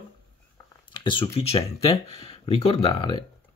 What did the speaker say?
È sufficiente ricordare.